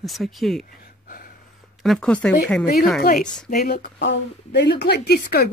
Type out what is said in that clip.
They're so cute. And of course they all came with combs. They look like disco.